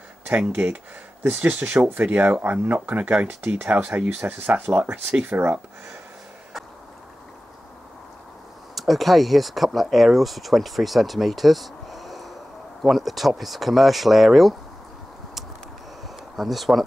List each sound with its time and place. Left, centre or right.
0.4 s speech: right
2.4 s speech: right
8.7 s speech: centre
16.3 s speech: centre